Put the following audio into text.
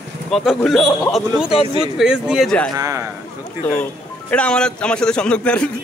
কতগুলো অদ্ভুত অদ্ভুত ফেজ দিয়ে যায়। হ্যাঁ, সত্যি। তো এটা আমার সাথে সন্দকদার।